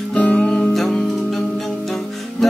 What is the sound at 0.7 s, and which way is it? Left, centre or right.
Music, centre.